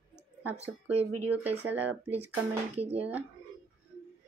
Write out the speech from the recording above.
आप सबको ये वीडियो कैसा लगा प्लीज़ कमेंट कीजिएगा।